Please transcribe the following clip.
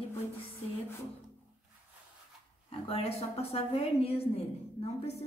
Depois de seco, agora é só passar verniz nele. Não precisa.